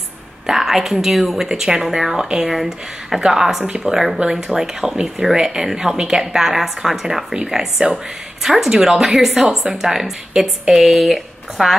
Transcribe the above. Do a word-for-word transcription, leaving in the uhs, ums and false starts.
That I can do with the channel now, and I've got awesome people that are willing to like help me through it and help me get badass content out for you guys. So it's hard to do it all by yourself sometimes. It's a class.